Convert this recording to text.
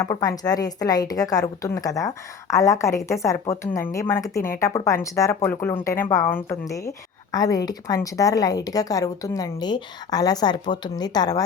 పంచదార వేస్తే లైట్గా కరుగుతుంది కదా, అలా కరిగితే సరిపోతుందండి. మనకి తినేటప్పుడు పంచదార పొలుకులు ఉంటేనే బాగుంటుంది. ఆ వేడికి పంచదార లైట్గా కరుగుతుందండి, అలా సరిపోతుంది. తర్వాత.